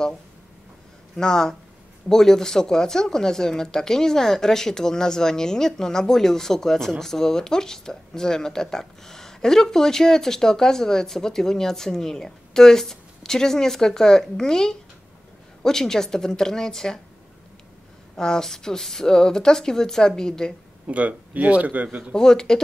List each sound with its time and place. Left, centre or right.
1.1 s speech: centre
18.1 s speech: centre
20.8 s speech: right
22.1 s speech: centre